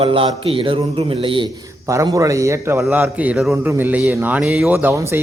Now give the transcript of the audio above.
வல்லார்க்கு இடரொன்றும் இல்லையே, பரம்பொருளை ஏற்ற வல்லார்க்கு இடரொன்றும் இல்லையே. நானேயோ தவம்.